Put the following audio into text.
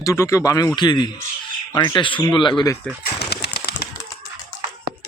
দুটোকেও বামে উঠিয়ে দিই, অনেকটা সুন্দর লাগবে দেখতে।